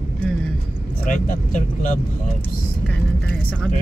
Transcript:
Right after clubhouse. Kanan tayo sa kabila.